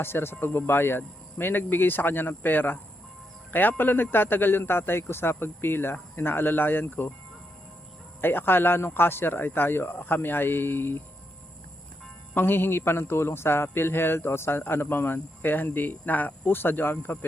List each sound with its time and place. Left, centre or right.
0.0 s a man's voice: left
8.2 s a man's voice: left
12.3 s a man's voice: left